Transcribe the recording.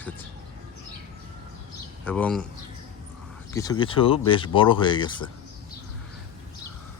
এসেছে এবং কিছু কিছু বেশ বড় হয়ে গেছে।